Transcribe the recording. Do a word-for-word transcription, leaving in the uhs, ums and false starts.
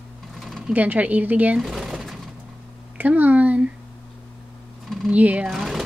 You gonna try to eat it again? Come on. Yeah.